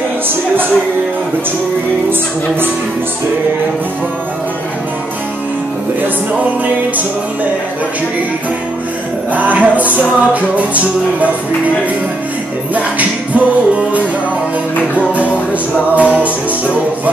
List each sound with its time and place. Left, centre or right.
9.3 s music: right
12.7 s music: right